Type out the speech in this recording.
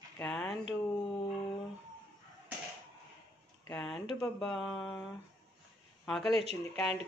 క్యాండు క్యాండు బాబా ఆకలి వచ్చింది. క్యాండు.